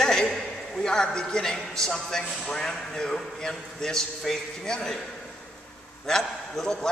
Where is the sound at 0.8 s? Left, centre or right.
Centre.